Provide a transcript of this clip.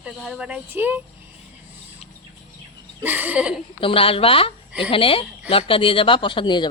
একটা ঘর বানাইছি। তোমরা আসবা এখানে, লটকা দিয়ে যাবা, প্রসাদ নিয়ে যাবা।